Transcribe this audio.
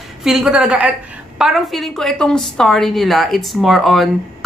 Feeling ko talaga, at parang feeling ko itong story nila, it's more on